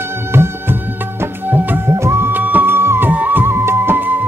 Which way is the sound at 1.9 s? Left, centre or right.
Right.